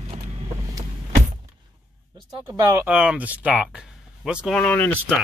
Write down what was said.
Let's talk about the stock. What's going on in the stock?